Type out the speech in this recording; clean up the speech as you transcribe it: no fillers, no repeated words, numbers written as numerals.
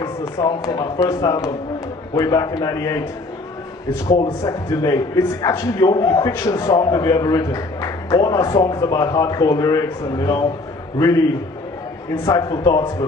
It's a song from our first album, way back in '98. It's called The Second Delay. It's actually the only fiction song that we ever written. All our songs about hardcore lyrics and, you know, really insightful thoughts. But